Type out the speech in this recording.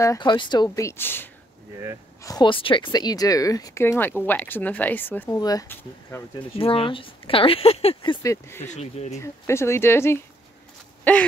Coastal beach horse tricks that you do. Getting like whacked in the face with all the Can't return the shoes branches. Can't because they're officially dirty. Officially dirty.